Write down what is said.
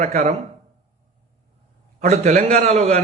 ప్రకారం అటు తెలంగాణలో కానీ.